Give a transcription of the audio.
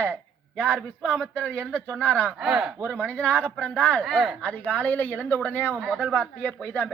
யார் விஸ்வாமித்திரர் என்று சொன்னாராம், ஒரு மனிதனாக பிறந்தால் அதிகாலையில எழுந்த உடனே அவன் முதல் வார்த்தையே பொய் தான்.